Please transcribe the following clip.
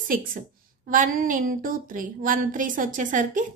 6. 1 into 3, 1 threes వచ్చేసరికి.